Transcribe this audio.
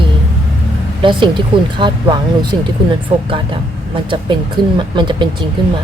และสิ่งที่คุณคาดหวังหรือสิ่งที่คุณนั้นโฟกัสอ่ะมันจะเป็นจริงขึ้นมา